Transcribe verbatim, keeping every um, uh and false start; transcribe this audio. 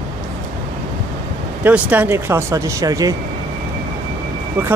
There was standing class I just showed you. We'll come.